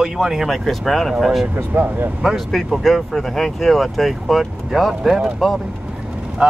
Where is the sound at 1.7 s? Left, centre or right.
Right.